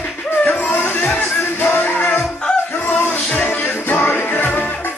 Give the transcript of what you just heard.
Come on, dancing party girl. Come on, shake it, party girl.